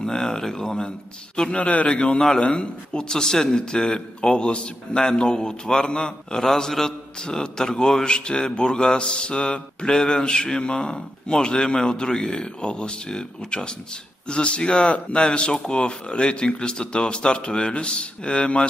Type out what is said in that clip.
Регламент. Турнирът е регионален от съседните области, най-много от Варна, Разград, Търговище, Бургас, Плевен ще има, може да има и от други области участници. За сега най-високо в рейтинг листата в стартовия лист е